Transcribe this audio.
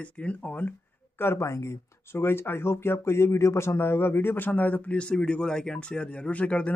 Screen on कर पाएंगे। So guys I hope कि आपको ये वीडियो पसंद आया होगा। वीडियो पसंद आए तो प्लीज़ से वीडियो को like and share जरूर से कर देना।